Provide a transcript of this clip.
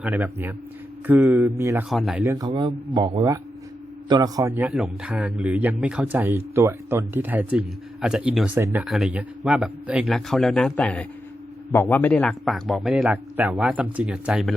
อะไรแบบเนี้ย คือมีละครหลายเรื่องเขาก็บอกไว้ว่า ตัวละครเนี้ยหลงทางหรือยังไม่เข้าใจตัวตนที่แท้จริง อาจจะ innocent อะอะไรเงี้ยว่าแบบตัวเองรักเขาแล้วนะแต่ บอกว่าไม่ได้รักปากบอกไม่ได้รัก แต่ว่าตามจริงอะใจมัน